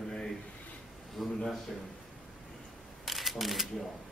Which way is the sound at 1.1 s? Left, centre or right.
Centre.